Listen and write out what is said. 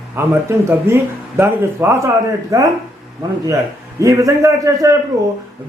ఆ మట్టిని తవ్వి దానికి శ్వాస ఆడేట్టుగా మనం చేయాలి. ఈ విధంగా చేసేటప్పుడు.